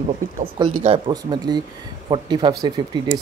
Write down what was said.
Puppy top quality का, approximately 45 से 50 days.